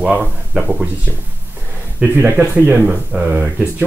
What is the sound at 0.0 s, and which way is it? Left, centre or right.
Speech, centre.